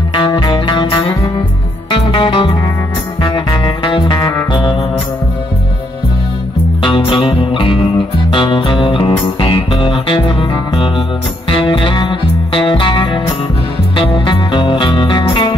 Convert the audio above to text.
(no speech)